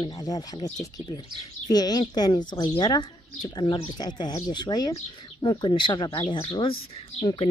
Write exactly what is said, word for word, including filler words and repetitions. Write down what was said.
عليها الحاجات الكبيرة. في عين تاني صغيرة بتبقى النار بتاعتها هادية شوية، ممكن نشرب عليها الرز، ممكن.